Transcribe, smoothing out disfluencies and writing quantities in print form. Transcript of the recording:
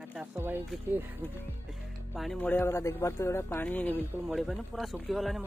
ଚାଷ ପାଇଁ କିଛି ପାଣି ମଡ଼େଇବା କଥା। ଦେଖିପାରୁଥିବେ, ଏଇଟା ପାଣି ବିଲକୁଲ ମଡ଼େଇ ପାରୁନି, ପୁରା ଶୁଖିଗଲାଣି।